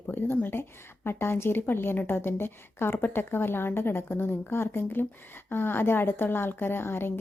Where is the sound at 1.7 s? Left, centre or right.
Left.